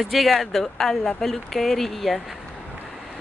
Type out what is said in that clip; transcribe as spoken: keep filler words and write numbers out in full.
Llegado a la peluquería.